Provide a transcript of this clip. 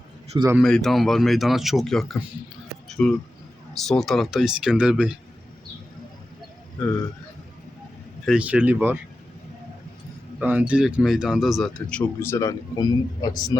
Şurada meydan var. Meydana çok yakın. Şu sol tarafta İskender Bey heykeli var. Yani direkt meydanda zaten çok güzel, hani konum açısından.